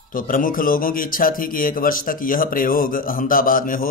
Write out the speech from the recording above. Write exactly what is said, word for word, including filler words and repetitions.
तो प्रमुख लोगों की इच्छा थी कि एक वर्ष तक यह प्रयोग अहमदाबाद में हो।